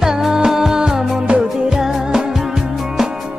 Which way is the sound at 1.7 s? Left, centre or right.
Centre.